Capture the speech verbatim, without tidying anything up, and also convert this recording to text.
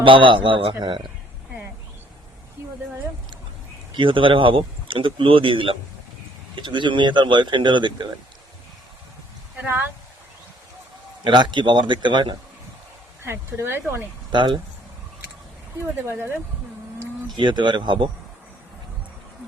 বাবা বাবা, হ্যাঁ। হ্যাঁ, কি হতে পারে? কি হতে পারে ভাবো, কিন্তু ক্লুও দিয়ে দিলাম। কিছু কিছু মেয়ে তার বয়ফ্রেন্ডেরও দেখতে পায়। রাগ। রাগ কি বাবার দেখতে পায় না? হ্যাঁ, ছোটবেলায় তো অনেক। তাহলে কি হতে পারে তাহলে? উম, কি হতে পারে ভাবো।